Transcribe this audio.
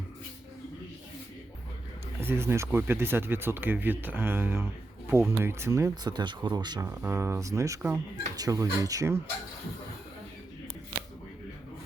Зі знижкою 50% від повної ціни. Це теж хороша знижка. Чоловічі.